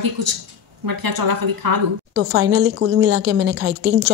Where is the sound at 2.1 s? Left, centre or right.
Right.